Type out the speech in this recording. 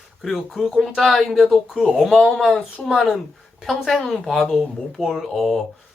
그리고 그 공짜인데도 그 어마어마한 수많은 평생 봐도 못 볼